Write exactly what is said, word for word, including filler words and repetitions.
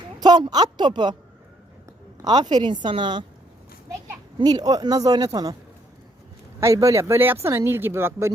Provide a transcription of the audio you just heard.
Tom, at topu. Aferin sana. Bekle. Nil, o, Naz oynat onu. Hayır, böyle yap. Böyle yapsana Nil gibi bak. Böyle.